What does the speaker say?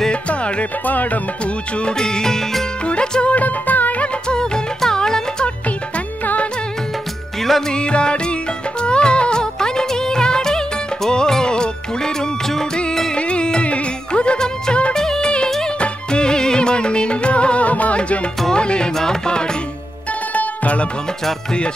താഴെപ്പാടം പൂച്ചൂടി, കുടചൂടും താഴം പൂവും താളം കൊട്ടി തന്നാനം. ഇളനീരാടി, ഓ പനിനീരാടി, ഓ കുളിരും ചൂടി, കുതുകം ചൂടി, ഈ മണ്ണിൻ രോമാഞ്ചം പോലെ നാം പാടി. കളഭം ചാർത്തിയ.